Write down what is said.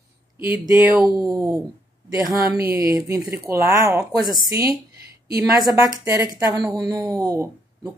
E deu derrame ventricular, uma coisa assim, e mais a bactéria que estava no.